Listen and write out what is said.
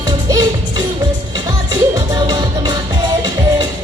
From east to west, bathi waka waka ma eh eh.